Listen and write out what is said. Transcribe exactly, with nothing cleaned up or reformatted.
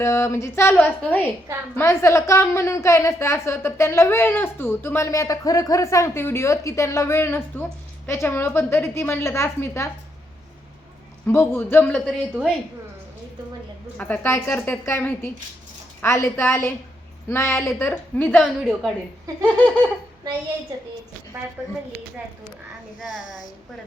म्हणजे चालू असतं होय. काम. माणसाला काम म्हणून काय नसतं असं, तर त्यांना वेळ नसतो. तुम्हाला मी आता खरं खरं सांगते व्हिडिओत की त्यांना वेळ नसतो, त्याच्यामुळं. पण तरी ती म्हणलं तर अस्मिता बघू जमलं तर येतो होय. हम्म, येतो म्हणलं. आता काय करतात काय माहिती, आले तर आले, नाही आले तर मी जाऊन व्हिडिओ काढेन. नाही, यायचं ते यायचं. बाय पण म्हणली जाय तू, आम्ही जा परत.